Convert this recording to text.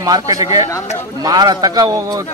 ಮಾರ್ಕೆಟ್ಗೆ ಮಾರ ತಕ ಹೋಗೋಕೆ.